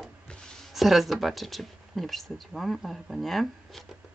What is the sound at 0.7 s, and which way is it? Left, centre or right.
Speech, centre.